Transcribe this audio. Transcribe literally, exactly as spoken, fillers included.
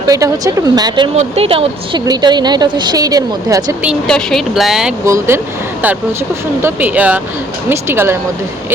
এটা হচ্ছে একটু ম্যাটের মধ্যে, এটা হচ্ছে গ্লিটারি না, এটা হচ্ছে শেডের মধ্যে আছে। তিনটা shade, black, golden, তারপর হচ্ছে খুব সুন্দর মিষ্টি কালারের মধ্যে।